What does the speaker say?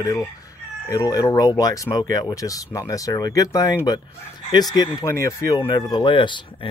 It'll roll black smoke out, which is not necessarily a good thing, but it's getting plenty of fuel nevertheless.